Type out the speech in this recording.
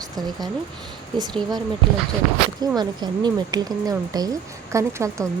వస్తుంది. కానీ ఈ శ్రీవారి మెట్లు వచ్చేటప్పటికి మనకి అన్ని మెట్ల కిందే ఉంటాయి. కానీ చాలా తొందరగా.